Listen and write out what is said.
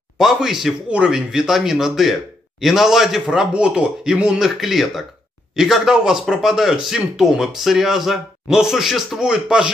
Повысив уровень витамина D и наладив работу иммунных клеток. И когда у вас пропадают симптомы псориаза, но существует.